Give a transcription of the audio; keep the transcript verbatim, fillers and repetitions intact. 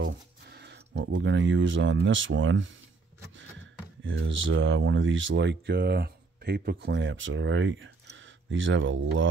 What we're gonna use on this one is uh, one of these like uh, paper clamps, all right? These have a lot.